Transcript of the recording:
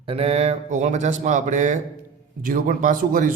અને 49માં આપણે 0.5 શું કરીશું?